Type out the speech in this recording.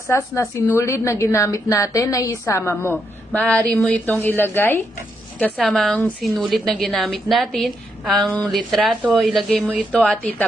Na sinulid na ginamit natin ay isama mo. Maaari mo itong ilagay kasama ang sinulid na ginamit natin, ang litrato, ilagay mo ito at itabi.